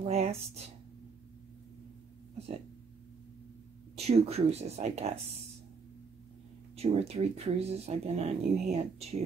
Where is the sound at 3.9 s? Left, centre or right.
Right.